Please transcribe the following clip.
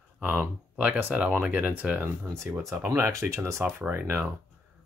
Like I said, I want to get into it and see what's up. I'm going to actually turn this off for right now.